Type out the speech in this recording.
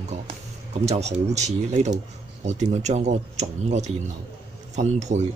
個，咁就好似呢度我點樣將嗰個總個電流分配。